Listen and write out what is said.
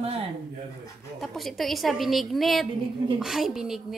Tapos ito isa binignit. Ay, binignit.